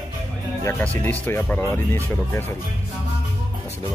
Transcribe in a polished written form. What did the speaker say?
Ya casi listo ya para dar inicio a lo que es la celebración.